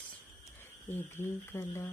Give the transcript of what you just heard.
A green color.